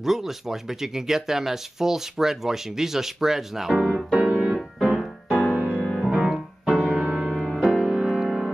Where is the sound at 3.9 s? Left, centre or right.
Right.